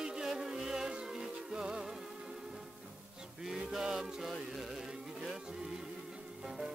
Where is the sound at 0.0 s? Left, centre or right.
Centre.